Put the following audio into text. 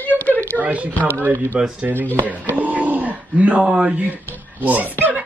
You've got a green I actually can't believe you're both standing here. No, you... What? She's got an